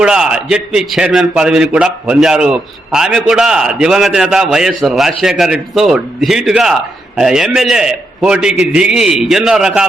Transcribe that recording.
కూడా ZP chairman పదవిని కూడా పొందారు. ఆమె కూడా దివంగత నేత వైఎస్ రాజశేఖర రెడ్డితో ధీటుగా ఎమ్మెల్యే పోటీకి దిగి ఎన్నో రకాల.